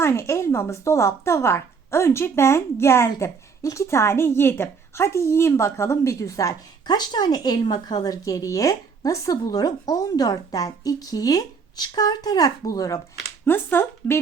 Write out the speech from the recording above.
Tane elmamız dolapta var. Önce ben geldim. 2 tane yedim. Hadi yiyin bakalım bir güzel. Kaç tane elma kalır geriye? Nasıl bulurum? 14'ten 2'yi çıkartarak bulurum. Nasıl?